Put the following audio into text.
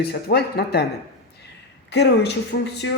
Вольт на тени. Керуючу функцію.